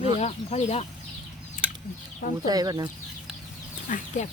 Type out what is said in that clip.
ดีแล้วพอดีแล้ว ปูใส่บัดนะ อ่ะแกะ